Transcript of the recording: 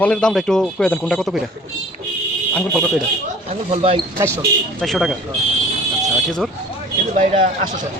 ফলের দামটা একটু কয়ে দেন, কোনটা কত করে? আঙ্গুর ফল কত এটা? আঙ্গুর ফল ভাই 400। 400 টাকা। আচ্ছা, খেজুর? খেজুর ভাই এটা 800।